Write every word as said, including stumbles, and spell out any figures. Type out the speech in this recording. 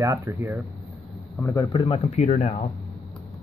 Adapter here. I'm gonna go to put it in my computer now.